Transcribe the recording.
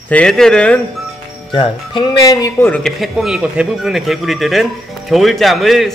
자, 얘들은 자, 팩맨이고 이렇게 팩공이고 대부분의 개구리들은 겨울잠을